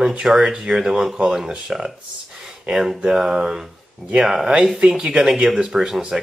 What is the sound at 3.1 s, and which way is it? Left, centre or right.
Speech, centre.